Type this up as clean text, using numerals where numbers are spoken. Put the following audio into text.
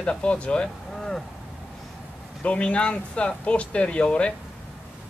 D'appoggio, eh? Dominanza posteriore.